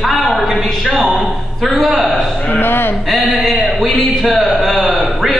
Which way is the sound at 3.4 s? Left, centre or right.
Centre.